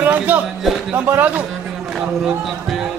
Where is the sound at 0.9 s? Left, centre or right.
Right.